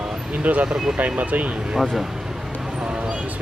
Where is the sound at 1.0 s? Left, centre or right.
Right.